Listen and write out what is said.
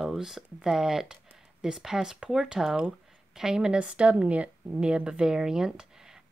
That this Passeporto came in a stub nib variant.